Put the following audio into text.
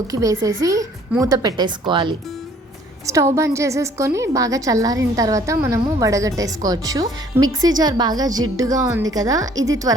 వేసేసి మూత పెట్టేసుకోవాలి. స్టవ్ బంద్ చేసేసుకొని బాగా చల్లారిన తర్వాత మనము వడగట్టేసుకోవచ్చు. మిక్సీ జార్ బాగా జిడ్డుగా ఉంది కదా, ఇది త్వరగా.